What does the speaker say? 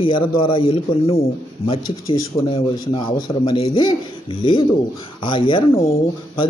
ఎర ద్వారా ఎలుకలను మచ్చిక చేసుకునేవలసిన అవసరం అనేది లేదు. ఆ ఎరను 10